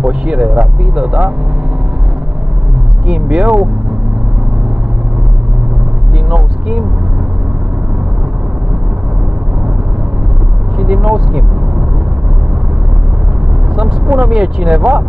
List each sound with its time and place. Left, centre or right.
0.2 s speech: centre
3.1 s speech: centre
6.3 s speech: centre
10.8 s vehicle: centre
14.0 s speech: right